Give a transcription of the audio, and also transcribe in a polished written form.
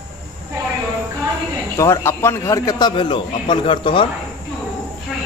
तोहर अपन घर कतऽ भेलो? अपन घर तोहर?